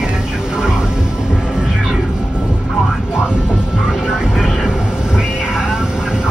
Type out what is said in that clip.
Engines are on. 2, 1, 1. Booster ignition. We have liftoff.